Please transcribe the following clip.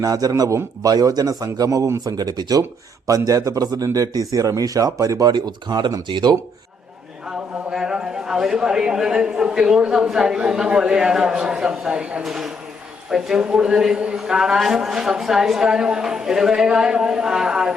ദിനാചരണവും വയോജന സംഗമവും സംഘടിപ്പിച്ചു. പഞ്ചായത്ത് പ്രസിഡന്റ് ടി.സി. റമീഷ പരിപാടി ഉദ്ഘാടനം ചെയ്തു. കാരണം അവര് പറയുന്നത് കുട്ടികളോട് സംസാരിക്കുന്ന പോലെയാണ് അവരോട് സംസാരിക്കുന്നത്. ഏറ്റവും കൂടുതൽ കാണാനും സംസാരിക്കാനും ഇടപഴകാനും.